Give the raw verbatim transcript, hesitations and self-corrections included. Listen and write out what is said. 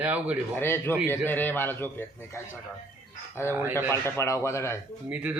लय अवघड आहे भाऊ. अरे झोप येत नाही रे मला, झोप येत नाही, काय सांगा. अरे उलट पालट पडाव गोदड आहे. मी तर.